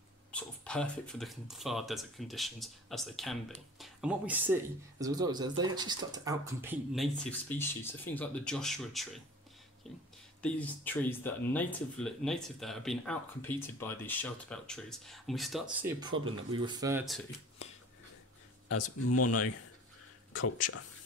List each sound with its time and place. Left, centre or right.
0.3 s speech: centre
18.7 s speech: left